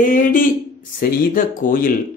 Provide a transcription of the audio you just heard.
தேடி செய்த கோயில்.